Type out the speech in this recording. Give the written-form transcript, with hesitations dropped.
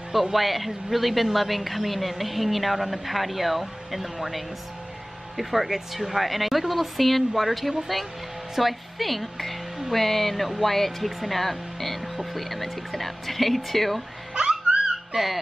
But Wyatt has really been loving coming and hanging out on the patio in the mornings before it gets too hot. And I like a little sand water table thing. So I think when Wyatt takes a nap, and hopefully Emma takes a nap today too, that